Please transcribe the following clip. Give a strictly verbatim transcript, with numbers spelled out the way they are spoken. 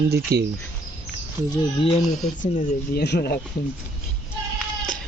দিতে হবে। ওই যে বিয়ানো করছে না, যে বিয়ানো রাখুন।